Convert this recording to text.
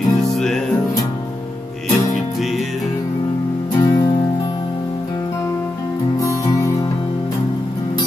If you did.